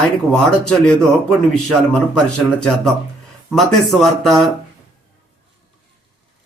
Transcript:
ఆయనకు వాడొచ్చో లేదో కొన్ని విషయాలు మనం పరిశీలన చేద్దాం. మత్తయి సువార్త.